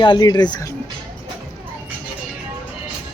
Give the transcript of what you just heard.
आली ड्रेस घालून.